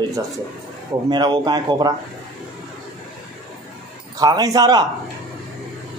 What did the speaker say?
इज्जत से। वो मेरा वो कहाँ है खोपरा, खा गई सारा।